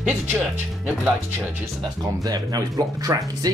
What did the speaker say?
Here's a church. Nobody likes churches, so that's gone there, but now he's blocked the track, you see?